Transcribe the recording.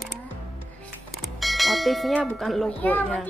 Motifnya bukan logonya.